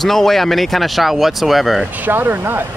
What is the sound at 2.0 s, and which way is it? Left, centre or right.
Speech, right.